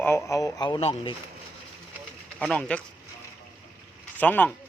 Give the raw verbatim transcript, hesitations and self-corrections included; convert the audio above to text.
เอาเอาเอาน่องดิ เอาน่องจัก สองน่อง